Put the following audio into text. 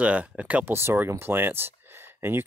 A couple sorghum plants, and you